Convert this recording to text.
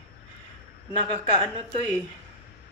Nakakaano to eh.